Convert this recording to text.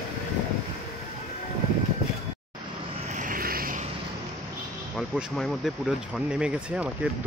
অল্প সময়ের মধ্যে পুরো ঝড় নেমে গেছে। আমাকে।